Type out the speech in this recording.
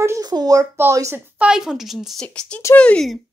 34,562.